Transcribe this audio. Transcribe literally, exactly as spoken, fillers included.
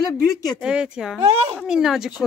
Büyük getir. Evet ya. Minnacık.